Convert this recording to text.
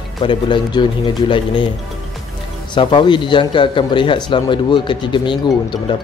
pada bulan Jun hingga Julai ini. Safawi dijangka akan berehat selama 2 ke 3 minggu untuk